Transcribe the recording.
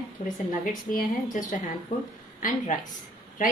थोड़े से नगेट्स लिए हैं, just a handful, and rice.